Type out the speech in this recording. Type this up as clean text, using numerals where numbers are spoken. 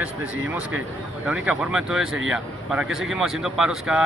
Decidimos que la única forma entonces sería, ¿para qué seguimos haciendo paros cada